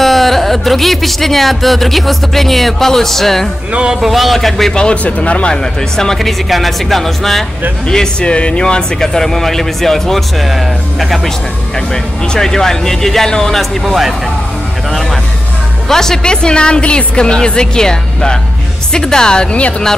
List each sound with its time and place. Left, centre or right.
0.0 s speech: centre
3.7 s speech: centre
4.0 s speech: centre
5.0 s speech: left
5.5 s speech: centre
7.9 s a woman's voice: centre
11.9 s a woman's voice: centre
13.8 s speech: centre
15.9 s a woman's voice: centre